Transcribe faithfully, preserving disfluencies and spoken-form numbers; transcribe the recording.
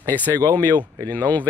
Esse é igual o meu, ele não vem.